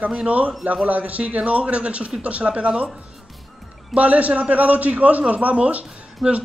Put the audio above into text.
Camino, le hago la que sí, que no, creo que el suscriptor se la ha pegado. Vale, se la ha pegado, chicos, nos vamos.